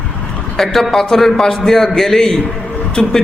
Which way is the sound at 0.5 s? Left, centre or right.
Centre.